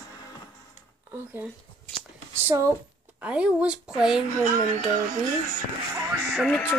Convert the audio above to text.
Okay. So, I was playing Home Run Derby. Let me turn.